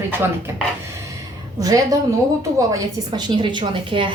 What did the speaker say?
Гречоники. Вже давно готувала я ці смачні гречоники.